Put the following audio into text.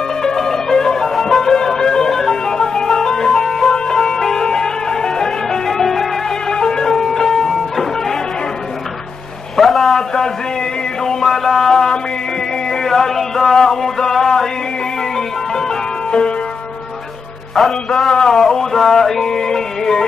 فلا تزيد ملامي، الداء دائي، الداء دائي.